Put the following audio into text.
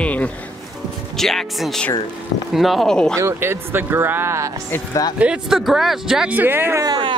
Jackson shirt. No. It's the grass. It's that. It's the grass. Jackson. Yeah.